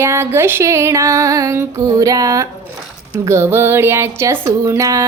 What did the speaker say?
गशेणांकुरा, गवळ्याच्या सुना.